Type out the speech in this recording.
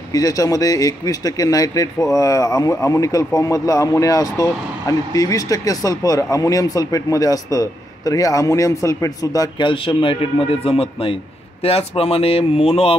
की ज्याच्यामध्ये 21% nitrate ammoniacal फॉर्ममधला ammonia असतो आणि 23% सल्फर अमोनियम सल्फेटमध्ये असतं. तर हे अमोनियम सल्फेटसुद्धा कॅल्शियम नायट्रेटमध्ये जमत नाही. त्याचप्रमाणे मोनो.